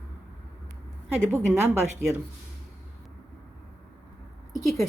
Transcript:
Hadi bugünden başlayalım. 2 kaşık.